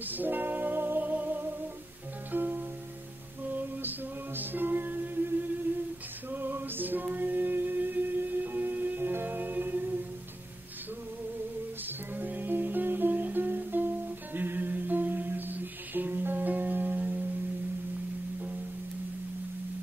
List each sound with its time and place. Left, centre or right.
0.0 s music: right
4.4 s music: right
12.2 s music: right